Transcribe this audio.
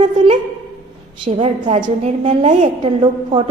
তুলে। সেবার গাজনের মেলায় একটা লোক ফটো।